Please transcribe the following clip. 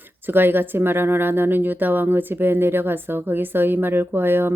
주가 이같이 말하노라. 너는 유다 왕의 집에 내려가서 거기서 이 말을 구하여.